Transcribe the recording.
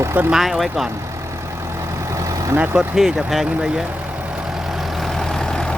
ต้นไม้เอาไว้ก่อน อนาคตที่จะแพงขึ้นไปเยอะ